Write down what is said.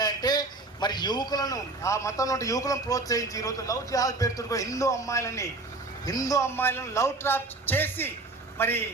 అంటే మరి యువకులను, ఆ మతంలో యువకులను ప్రోత్సహించి ఈరోజు లవ్ జిహాద్ పేరుతో హిందూ అమ్మాయిలను లవ్ ట్రాప్ చేసి మరి.